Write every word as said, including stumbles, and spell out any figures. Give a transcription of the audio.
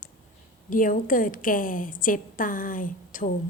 เดี๋ยวเกิดแก่เจ็บตายโถม